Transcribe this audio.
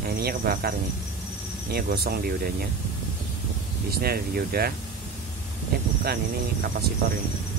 Nah, ininya kebakar nih. Ini gosong diodanya. Di sini ada dioda. Bukan, ini kapasitor ini.